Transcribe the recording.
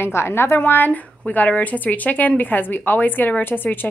And got another one. We got a rotisserie chicken because we always get a rotisserie chicken.